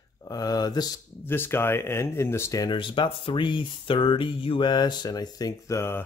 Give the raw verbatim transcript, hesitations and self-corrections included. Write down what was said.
Uh, this, this guy and in the standard is about three thirty U S, and I think the